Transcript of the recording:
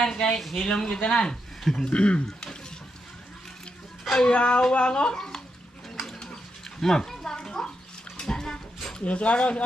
Kay hilom kita nan. Ay, awa ko. Ma. Yung.